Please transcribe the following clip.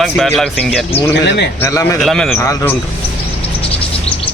Padlock, singer. மூணுமே. எல்லாமே. எல்லாமே. ஆல்ரவுண்டர்.